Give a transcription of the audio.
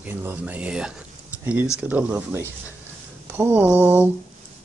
Love me here. He's gonna love me. Paul!